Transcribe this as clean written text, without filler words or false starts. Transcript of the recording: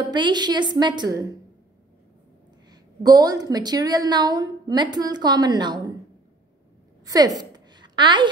Precious metal. Gold, material noun, metal, common noun. Fifth, I